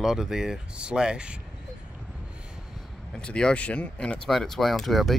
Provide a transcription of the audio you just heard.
A lot of their slash into the ocean, and it's made its way onto our beach.